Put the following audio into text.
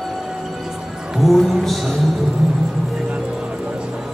不用想。